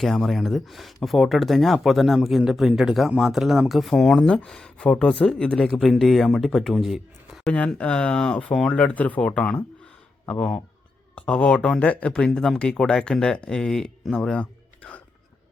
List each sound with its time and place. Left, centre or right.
0.0 s speech: centre
7.8 s speech: centre
11.1 s speech: centre